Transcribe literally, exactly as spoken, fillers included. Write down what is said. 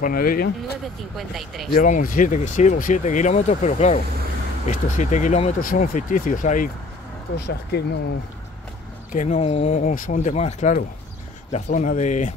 Panadería. nueve cincuenta y tres. Llevamos siete, siete kilómetros, pero claro, estos siete kilómetros son ficticios. Hay cosas que no, que no son de más, claro. La zona de,